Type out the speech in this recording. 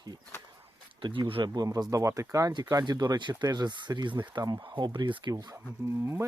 Тоді вже будемо роздавати канді. Канді, до речі, теж з різних там обрізків.